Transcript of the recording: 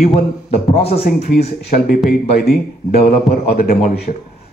Even the processing fees shall be paid by the developer or the demolisher.